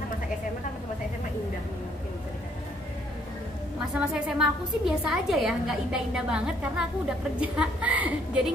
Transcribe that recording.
Masa SMA kan, masa-masa SMA indah mungkin bisa dikatakan. Masa-masa SMA aku sih biasa aja ya, nggak indah-indah banget karena aku udah kerja. Jadi.